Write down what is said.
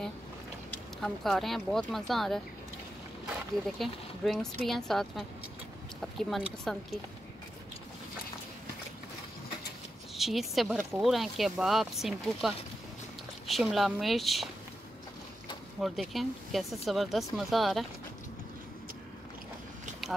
हम खा रहे हैं, बहुत मज़ा आ रहा है। ये देखें ड्रिंक्स भी हैं साथ में आपकी मनपसंद की। चीज़ से भरपूर हैं केबाब, सिम्पू का, शिमला मिर्च। और देखें कैसे ज़बरदस्त मज़ा आ रहा है।